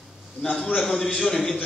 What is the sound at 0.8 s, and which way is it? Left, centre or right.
Speech, centre.